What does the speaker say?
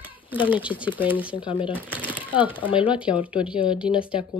Doamne, ce țipă Enis în cameră. Ah, am mai luat iaurturi din astea cu